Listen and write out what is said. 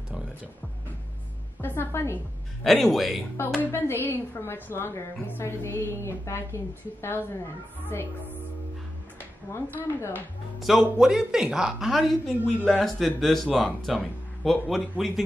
Tell me that joke. That's not funny. Anyway. But we've been dating for much longer. We started dating back in 2006. A long time ago. So what do you think? How do you think we lasted this long? Tell me. What do you think?